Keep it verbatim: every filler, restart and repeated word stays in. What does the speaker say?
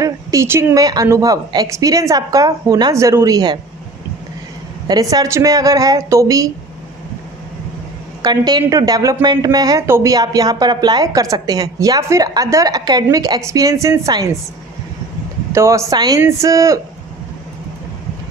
Teaching में अनुभव, experience आपका होना ज़रूरी है। रिसर्च में अगर है तो भी, कंटेंट डेवलपमेंट में है तो भी आप यहाँ पर अप्लाई कर सकते हैं, या फिर other academic experience in science, तो साइंस।